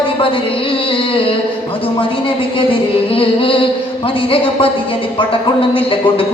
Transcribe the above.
ബദറിൽ മധുമതി നബിക്കെതിരിൽ മതിരക പതിയതിൽ പട കൊള്ളുന്നില്ല കൊണ്ട്.